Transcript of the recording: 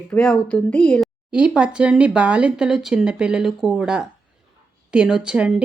ఎక్కువే అవుతుంది. ఈ పచ్చడిని బాలింతలు, చిన్నపిల్లలు కూడా తినొచ్చండి.